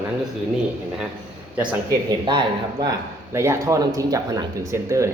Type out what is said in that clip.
นั้นก็คือนี่เห็นไหมฮะจะสังเกตเห็นได้นะครับว่าระยะท่อน้ำทิ้งจากผนังถึง center.